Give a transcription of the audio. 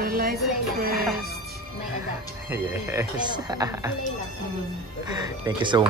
Sterilize it first. Yes. Thank you so